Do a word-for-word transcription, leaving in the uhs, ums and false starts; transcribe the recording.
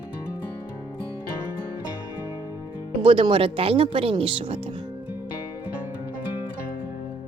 І будемо ретельно перемішувати.